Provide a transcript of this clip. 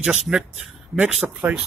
Just makes the place.